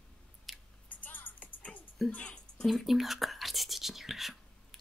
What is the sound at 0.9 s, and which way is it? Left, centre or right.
Music, left.